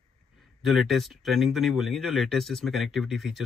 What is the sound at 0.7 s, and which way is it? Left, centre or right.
Speech, centre.